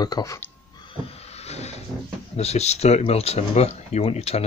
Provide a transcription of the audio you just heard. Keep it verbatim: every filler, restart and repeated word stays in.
Work off. This is thirty mil timber. You want your ten.